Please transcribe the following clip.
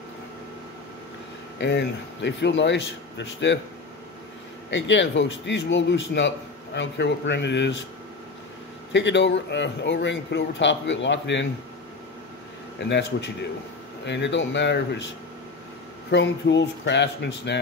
And they feel nice. They're stiff. Again, folks, these will loosen up. I don't care what brand it is. Take it over, O-ring, put it over top of it, lock it in, and that's what you do. And it don't matter if it's Chrome Tools, Craftsman, Snap.